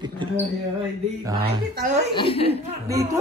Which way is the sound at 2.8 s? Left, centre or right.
Centre.